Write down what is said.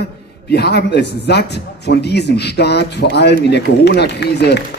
Wir haben es satt von diesem Staat, vor allem in der Corona-Krise.